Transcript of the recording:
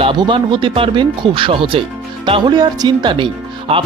লাভবান হতে পারবেন খুব সহজেই। তাহলে আর চিন্তা নেই।